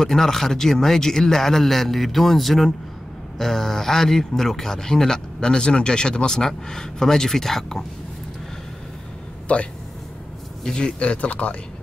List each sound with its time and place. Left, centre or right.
0.0 s a man's voice: centre
10.6 s speech: left